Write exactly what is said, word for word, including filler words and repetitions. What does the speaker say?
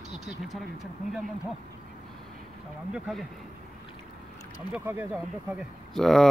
오케이, 괜찮아, 괜찮아. 공기 한 번 더. 자, 완벽하게. 완벽하게 하자, 완벽하게. 자.